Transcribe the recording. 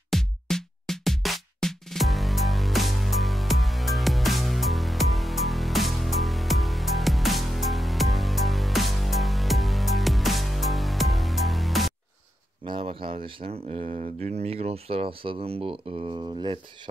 Merhaba kardeşlerim. Dün Migros'ta rastladığım bu LED.